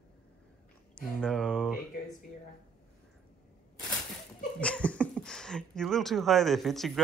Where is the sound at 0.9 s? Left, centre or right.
Centre.